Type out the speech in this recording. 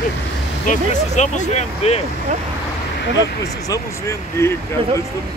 Nós precisamos vender. Nós precisamos vender, cara. Nós estamos